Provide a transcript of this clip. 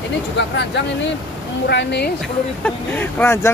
Ini juga keranjang ini murah ini 10.000 ini. Keranjang.